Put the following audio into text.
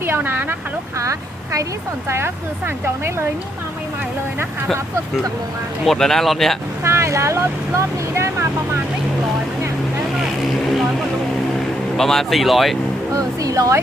เดียวนะนะคะ ลูกค้าใครที่สนใจก็คือสั่งจองได้เลยนี่มาใหม่ ๆเลยนะคะ รับสดจากโรงงานเลย หมดแล้วนะรอบเนี้ย ใช่แล้วรอบนี้ได้มาประมาณไม่ถึง100มั้งเนี่ยได้เท่าไหร่100กว่าลูก ประมาณ 400 เออ400